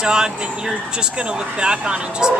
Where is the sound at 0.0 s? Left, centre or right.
Centre.